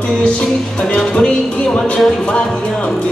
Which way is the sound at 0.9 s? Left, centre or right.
Left.